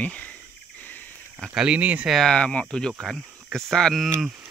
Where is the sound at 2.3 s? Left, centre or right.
Left.